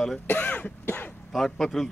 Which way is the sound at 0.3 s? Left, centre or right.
Left.